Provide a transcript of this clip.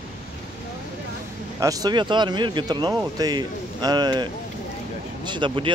Aš sovietų armijoj irgi tarnavau, tai šitą.